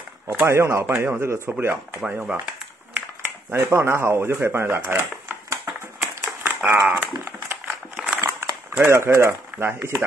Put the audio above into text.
我帮你用了，我帮你用，这个戳不了，我帮你用吧。来，你帮我拿好，我就可以帮你打开了。啊，可以了，可以了，来，一起打。